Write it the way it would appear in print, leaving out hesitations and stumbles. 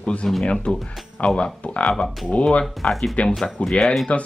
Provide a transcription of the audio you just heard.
Cozimento a vapor. Aqui temos a colher. Então,